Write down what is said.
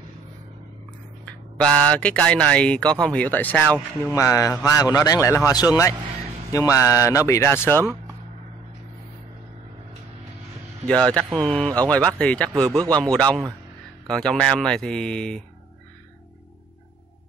Và cái cây này con không hiểu tại sao nhưng mà hoa của nó đáng lẽ là hoa xuân ấy, nhưng mà nó bị ra sớm. Giờ chắc ở ngoài Bắc thì chắc vừa bước qua mùa đông, còn trong Nam này thì.